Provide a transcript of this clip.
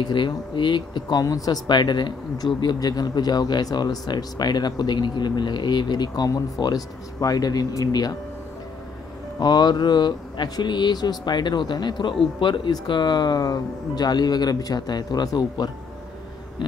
देख रहे हो ये एक कॉमन सा स्पाइडर है, जो भी आप जंगल पे जाओगे ऐसा वाला स्पाइडर आपको देखने के लिए मिलेगा। ये very common forest spider in India. और एक्चुअली ये जो स्पाइडर होता है ना, थोड़ा ऊपर इसका जाली वगैरह बिछाता है, थोड़ा सा ऊपर।